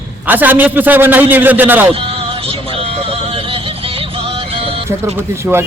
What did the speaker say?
असं आम्ही SP साहेबांनाही निवेदन देणार आहोत. छत्रपती शिवाजी.